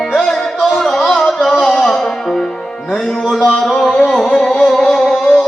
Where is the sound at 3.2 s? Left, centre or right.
Centre.